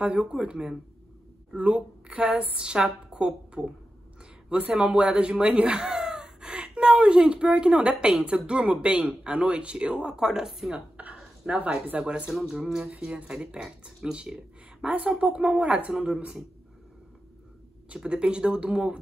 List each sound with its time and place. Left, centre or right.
0.0 s speech: right; by 10.7 s centre
10.7 s a sound: right
12.0 s speech: right
12.3 s speech: centre
13.0 s speech: centre
17.9 s speech: centre